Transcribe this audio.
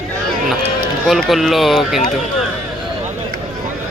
না, গোল করলো কিন্তু।